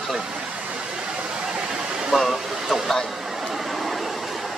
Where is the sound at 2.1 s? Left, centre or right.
Centre.